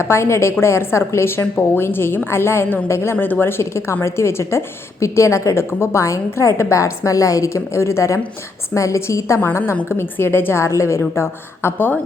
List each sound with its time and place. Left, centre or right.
0.0 s a woman's voice: left
3.6 s a woman's voice: left